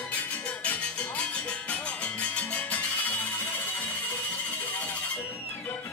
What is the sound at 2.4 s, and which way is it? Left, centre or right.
Music, left.